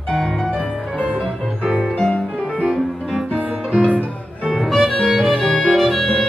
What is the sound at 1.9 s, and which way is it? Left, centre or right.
Music, left.